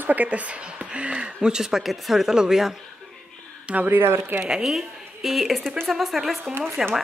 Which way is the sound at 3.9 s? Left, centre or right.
Right.